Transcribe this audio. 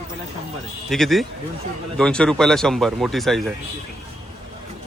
रुपयाला 100 आहे. ही किती? 200 रुपयाला. 200 रुपयाला 100, मोठी साईज आहे.